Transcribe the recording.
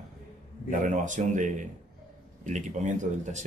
La renovación del equipamiento del taller.